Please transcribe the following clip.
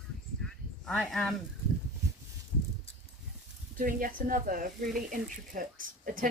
I am doing yet another really intricate attention.